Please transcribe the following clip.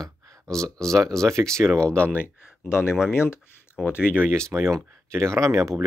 Зафиксировал данный момент. Вот видео есть в моем телеграме, опубликовал.